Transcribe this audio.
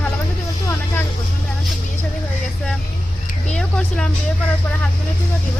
ভালোবাসা দিবস তো অনেক আগে করছিলাম, এখন তো বিয়ে শাদী হয়ে গেছে। বিয়েও করছিলাম, বিয়ে করার পরে হাজবেন্ডের থেকে ডিভোর্স।